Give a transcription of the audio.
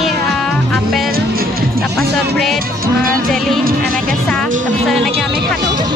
Apple, তাৰপাছত bread, jelly, এনেকৈ চাহ, তাৰপাছত এনেকৈ আমি খালোঁ।